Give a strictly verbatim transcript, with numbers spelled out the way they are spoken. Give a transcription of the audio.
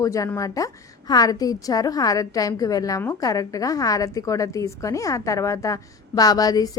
పూజ అనమాట. హారతి ఇచ్చారు. హారతి టైంకి వెళ్ళాము. కరెక్ట్గా హారతి కూడా తీసుకొని ఆ తర్వాత బాబాది.